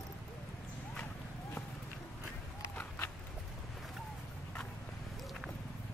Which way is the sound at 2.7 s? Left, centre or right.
Left.